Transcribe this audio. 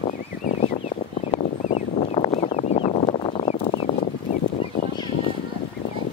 (no speech)